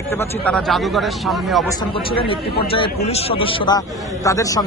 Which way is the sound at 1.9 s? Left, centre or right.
Centre.